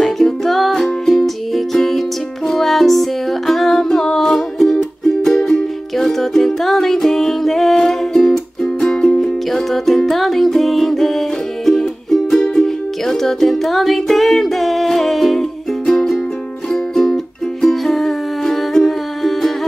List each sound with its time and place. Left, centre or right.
0.0 s music: centre
9.2 s music: centre
15.8 s music: centre
16.7 s music: centre